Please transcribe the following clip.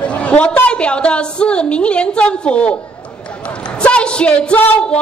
我代表的是民联政府，在雪州，我。